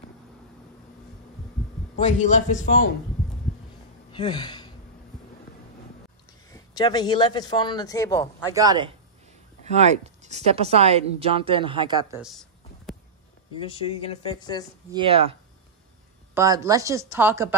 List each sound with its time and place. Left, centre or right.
2.0 s a man's voice: centre
4.1 s speech: centre
6.5 s speech: centre
8.5 s speech: centre
13.6 s speech: centre
14.9 s speech: centre
16.3 s speech: centre